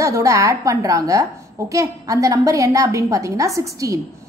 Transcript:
அதோட ஆட் பண்ணுறாங்க. ஓகே, அந்த நம்பர் என்ன அப்படின்னு பார்த்தீங்கன்னா 16.